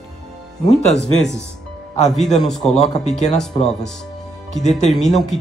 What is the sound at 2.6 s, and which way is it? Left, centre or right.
Speech, centre.